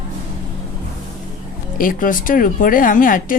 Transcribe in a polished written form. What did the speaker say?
এই ক্রসটার উপরে আমি আরেকটি।